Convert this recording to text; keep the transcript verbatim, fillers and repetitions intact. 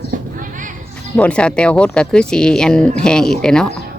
บนสาวแตวโฮดก็คือสีอันแหงอีกเลยเนาะ.